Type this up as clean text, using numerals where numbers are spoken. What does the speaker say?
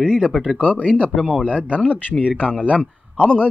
வெளியிடப்பட்டிருக்க இந்த ப்ரோமோவில் தனலட்சுமி இருக்காங்கல்ல, அவங்க